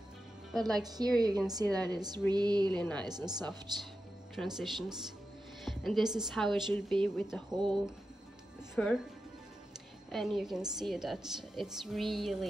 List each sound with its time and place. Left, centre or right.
0.5 s a woman's voice: centre
0.8 s speech: centre
2.7 s a woman's voice: centre
3.1 s speech: centre
4.4 s a woman's voice: centre
10.1 s a woman's voice: centre